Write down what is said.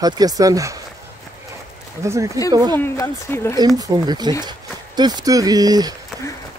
Hat gestern, was hast du gekriegt? Impfungen, ganz viele. Impfung gekriegt. Diphtherie.